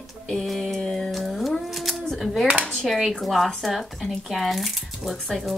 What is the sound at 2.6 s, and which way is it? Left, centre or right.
Speech, centre.